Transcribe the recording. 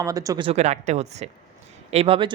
আমাদের চোখে চোখে রাখতে হচ্ছে। এইভাবে।